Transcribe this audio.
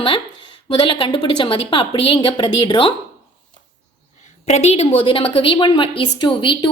நம்ம முதல்ல கண்டுபிடிச்ச மதிப்பை அப்படியே இங்கே பிரதியிடுறோம். பிரதியிடும்போது நமக்கு V1 is to V2.